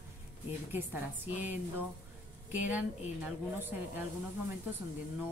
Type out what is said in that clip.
qué estar haciendo, que eran en algunos momentos donde no.